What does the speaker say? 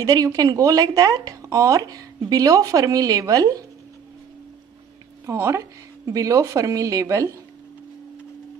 Either you can go like that or below Fermi level, or below Fermi level.